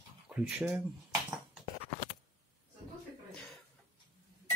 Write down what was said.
Включаем. Зато ты.